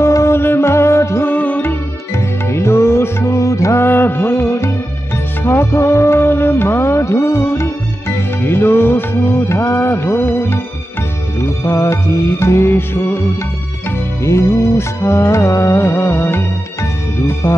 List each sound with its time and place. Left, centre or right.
0.0 s music: left
1.3 s music: left
3.8 s music: left
14.2 s music: left